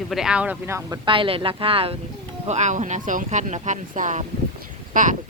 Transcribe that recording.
บ่ได้เอาดอกพี่น้อง บัดไปเลยราคาพอเอาหั้นนะ สองคันละ 1,300 ป้า